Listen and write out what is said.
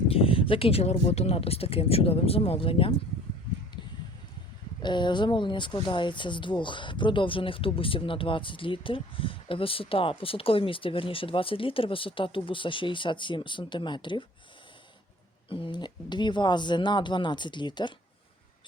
Закінчила роботу над ось таким чудовим замовленням. Замовлення складається з двох продовжених тубусів на 20 літрів. Висота, посадкове місце, верніше, 20 літрів, висота тубуса 67 см. Дві вази на 12 літр.